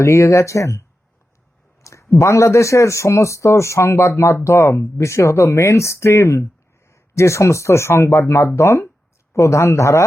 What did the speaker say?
পালিয়ে গেছেন। বাংলাদেশের সমস্ত সংবাদ মাধ্যম, বিশেষত মেন স্ট্রিম যে সমস্ত সংবাদ মাধ্যম, প্রধান ধারা।